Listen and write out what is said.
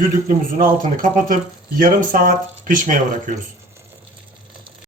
Düdüklümüzün altını kapatıp yarım saat pişmeye bırakıyoruz.